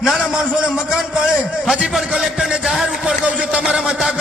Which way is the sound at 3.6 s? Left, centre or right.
Centre.